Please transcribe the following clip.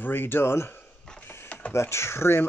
Redone the trim.